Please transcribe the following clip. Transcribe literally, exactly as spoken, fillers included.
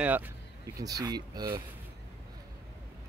Out, you can see uh,